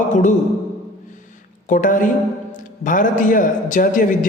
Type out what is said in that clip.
కుడు కొఠారి, భారతీయ జాతీయ విద్యా.